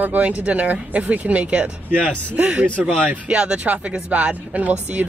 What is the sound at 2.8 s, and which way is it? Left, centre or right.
Speech, centre.